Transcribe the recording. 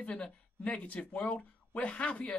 In a negative world. We're happier.